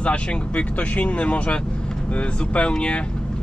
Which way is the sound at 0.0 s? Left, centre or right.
Left.